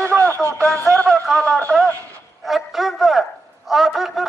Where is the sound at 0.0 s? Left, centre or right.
Right.